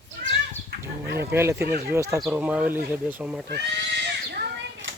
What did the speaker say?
જો અહીંયા પહેલેથી જ વ્યવસ્થા કરવામાં આવેલી છે બેસવા માટે.